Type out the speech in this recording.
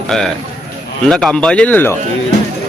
എന്നാ കമ്പാലില്ലല്ലോ.